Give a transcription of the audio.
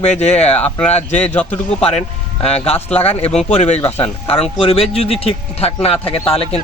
যে আপনারা যে যতটুকু পারেন গাছ লাগান এবং পরিবেশ বাঁচান, কারণ পরিবেশ যদি ঠিকঠাক না থাকে তাহলে কিন্তু।